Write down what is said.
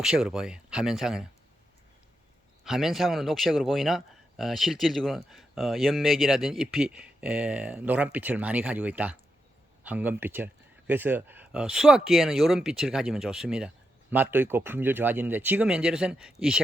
녹색으로 보여요. 화면상으로 녹색으로 보이나 실질적으로 엽맥이라든지 잎이 노란빛을 많이 가지고 있다. 황금빛을. 그래서 수확기에는 이런 빛을 가지면 좋습니다. 맛도 있고 품질 좋아지는데 지금 현재로서는 이